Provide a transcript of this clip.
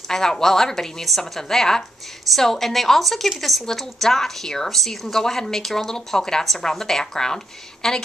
I thought, well, everybody needs something of that. So, and they also give you this little dot here, so you can go ahead and make your own little polka dots around the background. And